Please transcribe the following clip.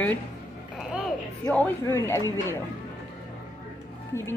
Rude. You're always rude in every video. You be